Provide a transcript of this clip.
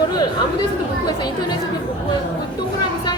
이거를 아무 데서도 못 구했어. 인터넷에서도 못 구했고 동그라미.